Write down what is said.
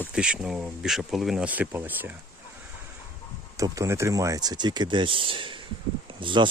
Фактично більше половини осипалася. Тобто не тримається, тільки десь за.